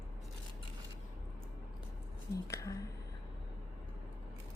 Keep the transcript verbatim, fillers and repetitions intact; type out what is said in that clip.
นี่ค่ะ